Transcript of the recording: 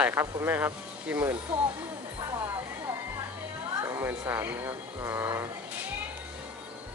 ไหร่ครับคุณแม่ครับกี่หมื่น 23,000 ค่ะ 23,000นะครับอ๋อ